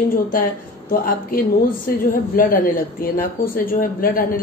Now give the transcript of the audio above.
होता है तो आपके नोज से जो है ब्लड आने लगती है, नाकों से जो है ब्लड आने।